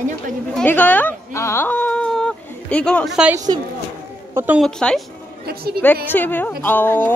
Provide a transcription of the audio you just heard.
이거요? 아, 이거 사이즈 어떤 것 사이즈? 110인데요. 110이요?